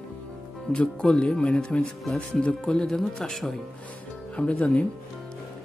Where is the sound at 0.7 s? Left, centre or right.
Centre.